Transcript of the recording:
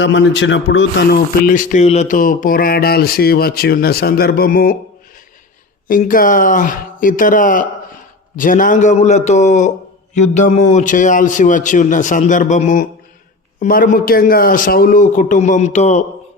గమనించినప్పుడు తను ఫిలిష్తీయులతో పోరాడాల్సి వచ్చి ఉన్న సందర్భము, ఇంకా ఇతర జనాంగములతో యుద్ధము చేయాల్సి వచ్చి ఉన్న సందర్భము, మరి ముఖ్యంగా సౌలు కుటుంబంతో.